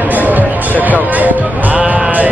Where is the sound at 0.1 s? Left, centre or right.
Right.